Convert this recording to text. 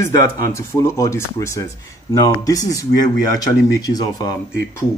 Use that and to follow all this process. Now, this is where we actually make use of a pool.